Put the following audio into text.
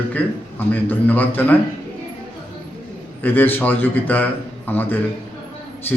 আমি ধন্যবাদ জানাই। এদের সহযোগিতায় আমাদের।